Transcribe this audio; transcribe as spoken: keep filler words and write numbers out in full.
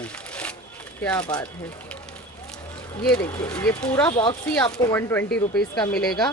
क्या बात है। ये देखिए, ये पूरा बॉक्स ही आपको one twenty rupees का मिलेगा।